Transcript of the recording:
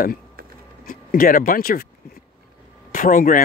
Get a bunch of program.